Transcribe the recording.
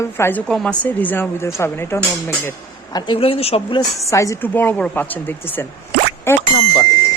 প্রাইসও কম আছে, রিজনেবল ভিতরে পাবেন। এটাও নন ম্যাগনেট। আর এগুলো কিন্তু সবগুলো সাইজ একটু বড় বড় পাচ্ছেন, দেখতেছেন। এক নাম্বার।